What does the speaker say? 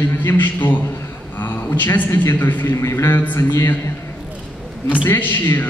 Тем, что участники этого фильма являются не настоящие.